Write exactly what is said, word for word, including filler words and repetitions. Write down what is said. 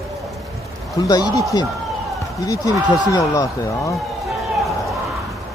둘 다 일 위 팀, 일 위 팀이 결승에 올라왔어요.